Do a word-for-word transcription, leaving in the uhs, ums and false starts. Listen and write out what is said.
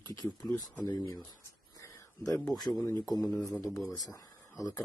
Тільки в плюс, а не в мінус. Дай Бог, щоб вони нікому не знадобилися. Але.